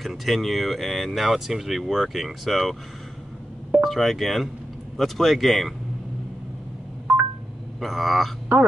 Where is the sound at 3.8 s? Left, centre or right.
Centre.